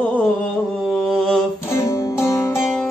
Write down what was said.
Of.